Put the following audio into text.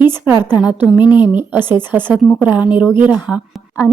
हीच प्रार्थना, तुम्ही नेहमी असेच हसतमुख राहा, निरोगी राहा आणि.